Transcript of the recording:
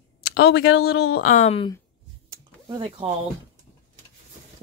Oh, we got a little, what are they called?